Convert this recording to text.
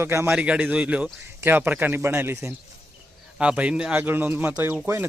કે અમારી ગાડી જોઈ લો કેવા પ્રકારની બનાવેલી છે. આ ભાઈને આગળનોમાં તો એવું કોઈ.